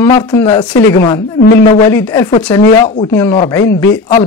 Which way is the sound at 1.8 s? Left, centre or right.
Centre.